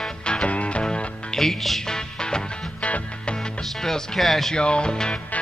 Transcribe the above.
H spells cash, y'all.